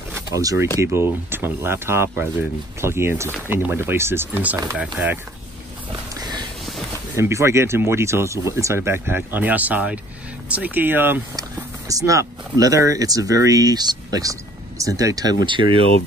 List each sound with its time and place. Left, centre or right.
0.1 s a sound: centre
0.7 s speech: centre
6.1 s music: centre
7.2 s speech: centre